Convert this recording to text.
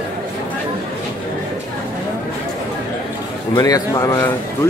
Und wenn ihr jetzt mal einmal durch